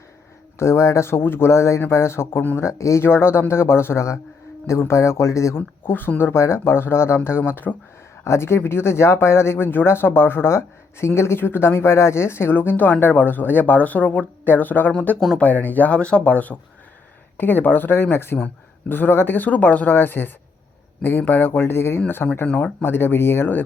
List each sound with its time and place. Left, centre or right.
0.6 s speech: left
3.0 s speech: left
5.5 s speech: left
8.2 s speech: left